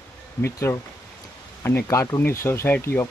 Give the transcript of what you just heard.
મિત્રો અને cartoonist society of.